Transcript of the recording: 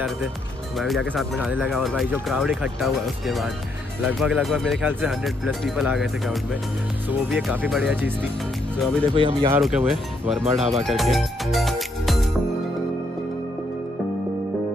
रहे थे, तो मैं भी जाके साथ में खाने लगा। और भाई जो क्राउड इकट्ठा हुआ उसके बाद लगभग मेरे ख्याल से 100+ पीपल आ गए थे क्राउड में। सो वो भी एक काफ़ी बढ़िया चीज़ थी। तो अभी देखो ये हम यहाँ रुके हुए हैं वर्मा ढाबा करके।